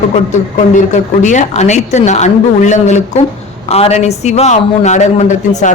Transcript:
கொடுத்து கொண்டிருக்கக்கூடிய அனைத்து அன்பு உள்ளங்களுக்கும் ஆரணி சிவா அம்மு நாடக மன்றத்தின்.